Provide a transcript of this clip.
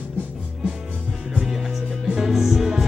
You know, he acts like a baby.